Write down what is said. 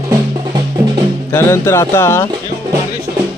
त्यानंतर आता.